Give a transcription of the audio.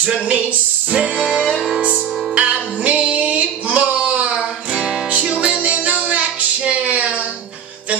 Denise says I need more human interaction than